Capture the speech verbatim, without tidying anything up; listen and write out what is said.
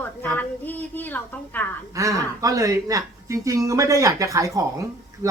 ทย์งานที่ที่เราต้องการ อ่า ค่ะ ก็เลยเนี่ยจริงๆไม่ได้อยากจะขายของ